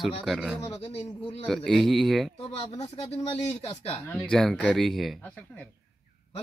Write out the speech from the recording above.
Shoot कर रहा हूँ। तो यही है जानकारी है।